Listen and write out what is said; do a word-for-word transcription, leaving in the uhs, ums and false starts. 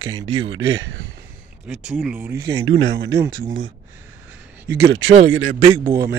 Can't deal with that. They're too loaded. You can't do nothing with them too much. You get a trailer, get that big boy, man.